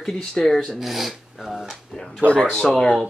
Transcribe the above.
Rickety stairs, and then Tordek saw